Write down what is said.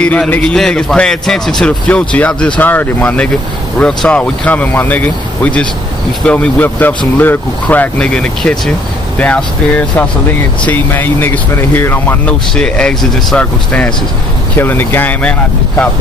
Nigga, you niggas pay attention to the future. Y'all just heard it, my nigga. Real talk, we coming, my nigga. We just, you feel me, whipped up some lyrical crack, nigga, in the kitchen. Downstairs, Hustle ENT, man. You niggas finna hear it on my new shit, Exigent Circumstances. Killing the game, man. I just copped.